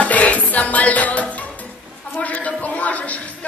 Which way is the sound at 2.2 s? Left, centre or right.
Left.